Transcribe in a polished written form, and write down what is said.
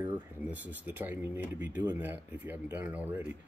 And this is the time you need to be doing that if you haven't done it already.